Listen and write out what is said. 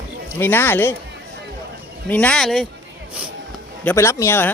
ไม่น่าเลย ไม่น่าเลย เดี๋ยวไปรับเมียก่อนนะ